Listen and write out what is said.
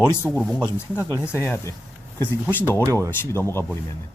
머릿속으로 뭔가 좀 생각을 해서 해야 돼. 그래서 이게 훨씬 더 어려워요. 10이 넘어가 버리면은.